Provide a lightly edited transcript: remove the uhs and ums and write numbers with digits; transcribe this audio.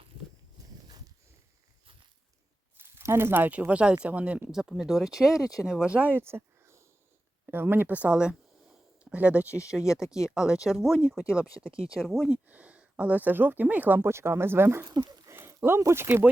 Я не знаю, чи вважаються вони за помідори чері, чи не вважаються. Мені писали глядачі, що є такі, але червоні. Хотіла б ще такі червоні, але це жовті. Ми їх лампочками звемо. Лампочки, бо